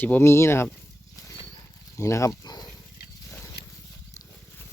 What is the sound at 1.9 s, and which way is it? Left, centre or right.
Speech, left.